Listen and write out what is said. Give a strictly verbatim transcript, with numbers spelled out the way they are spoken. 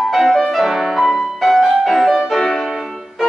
(no speech)